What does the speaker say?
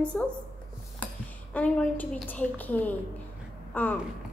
Pencils, and I'm going to be taking